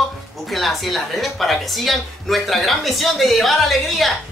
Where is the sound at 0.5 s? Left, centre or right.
Centre.